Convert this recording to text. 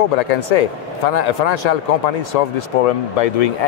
But I can say a financial company solved this problem by doing